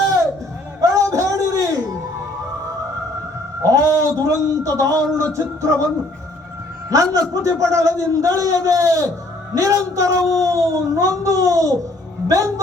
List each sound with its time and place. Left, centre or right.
0.8 s music: right
3.6 s a sound: right
6.9 s speech: right